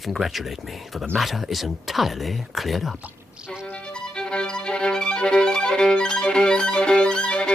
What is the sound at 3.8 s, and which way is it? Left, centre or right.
Music, left.